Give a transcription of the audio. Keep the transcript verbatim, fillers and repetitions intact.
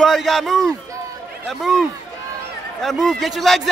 You gotta move. Gotta move. Gotta move. Get your legs